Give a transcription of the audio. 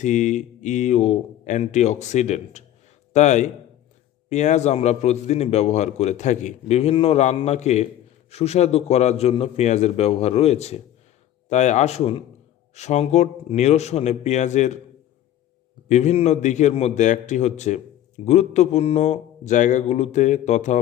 C, E O antioxidant. তাই পেঁয়াজ আমরা প্রতিদিনই ব্যবহার করে থাকি। বিভিন্ন রান্নাকে সুস্বাদু করার জন্য পেঁয়াজের ব্যবহার রয়েছে। তাই আসুন, সংকট নিরসনে পেঁয়াজের বিভিন্ন দিকের মধ্যে একটি হচ্ছে গুরুত্বপূর্ণ জায়গাগুলোতে তথা।